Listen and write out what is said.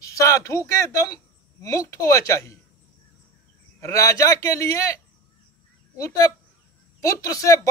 साधु के एकदम मुक्त होवा चाहिए। राजा के लिए उ तो पुत्र से।